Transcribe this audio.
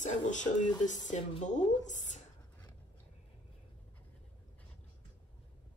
I will show you the symbols.